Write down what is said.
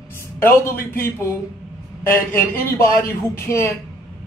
Elderly people and anybody who can't